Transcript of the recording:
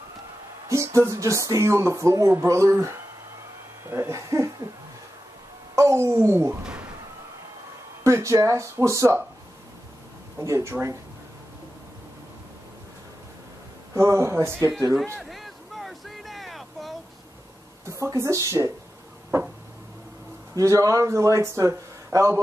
Heat doesn't just stay on the floor, brother. Right. Oh! Bitch ass, what's up? I get a drink. Oh, I skipped it, oops. The fuck is this shit? Use your arms and legs to elbow.